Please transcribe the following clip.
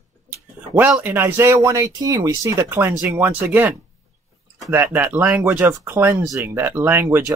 Well, in Isaiah 118, we see the cleansing once again. That language of cleansing, that language